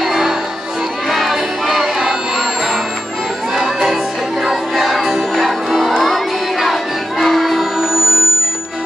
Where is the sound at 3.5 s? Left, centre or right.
Centre.